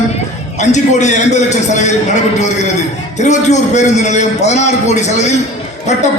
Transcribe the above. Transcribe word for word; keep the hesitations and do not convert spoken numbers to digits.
அஞ்சு கோடி ஐம்பது லட்சம் செலவில் நடைபெற்று வருகிறது. திருவொற்றியூர் பேருந்து நிலையம் பதினாறு கோடி செலவில் கட்ட.